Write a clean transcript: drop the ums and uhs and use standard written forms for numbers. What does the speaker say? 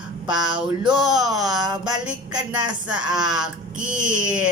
Paulo, balik ka na sa akin.